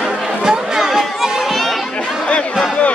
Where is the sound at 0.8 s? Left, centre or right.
Centre.